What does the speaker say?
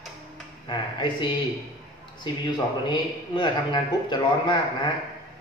IC CPU 2 ตัวนี้เมื่อทำงานปุ๊บจะร้อนมากนะ